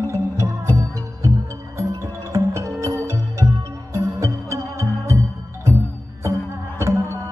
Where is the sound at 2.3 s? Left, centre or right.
Right.